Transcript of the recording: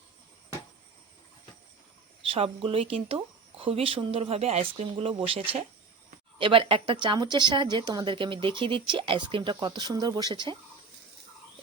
সবগুলোই কিন্তু খুবই সুন্দরভাবে আইসক্রিমগুলো বসেছে। এবার একটা চামচের সাহায্যে তোমাদেরকে আমি দেখিয়ে দিচ্ছি আইসক্রিমটা কত সুন্দর বসেছে।